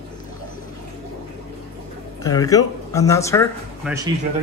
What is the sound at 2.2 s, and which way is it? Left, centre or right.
Speech, centre.